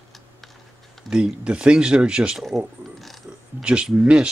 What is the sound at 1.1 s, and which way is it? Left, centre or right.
Speech, centre.